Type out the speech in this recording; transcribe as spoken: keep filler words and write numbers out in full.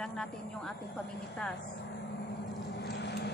Lang natin yung ating pamimitas.